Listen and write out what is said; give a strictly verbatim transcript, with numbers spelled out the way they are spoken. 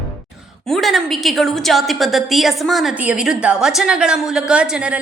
ಮೂಢನಂಬಿಕೆಗಳು, ಜಾತಿ ಪದ್ಧತಿ, ಅಸಮಾನತೆಯ ವಿರುದ್ಧ ವಚನಗಳ ಮೂಲಕ ಜನರಲ್ಲಿ.